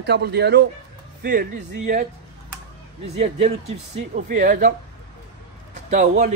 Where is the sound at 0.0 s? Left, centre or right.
Right.